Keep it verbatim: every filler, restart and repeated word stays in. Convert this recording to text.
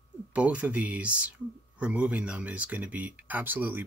Both of these, removing them is gonna be absolutely